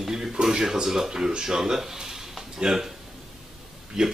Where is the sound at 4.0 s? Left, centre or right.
Centre.